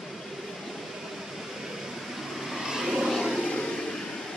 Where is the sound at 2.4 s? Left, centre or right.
Centre.